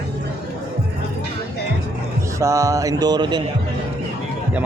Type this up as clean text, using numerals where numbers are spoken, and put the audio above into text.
Sa Enduro din.